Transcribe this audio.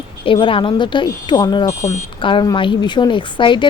এবার আনন্দটা একটু অন্যরকম, কারণ মাহি ভীষণ এক্সাইটেড।